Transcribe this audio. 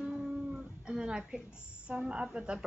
And then I picked some up at the